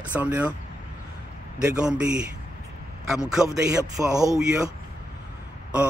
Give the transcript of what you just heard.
On them. They're gonna be, I'm gonna cover their health for a whole year.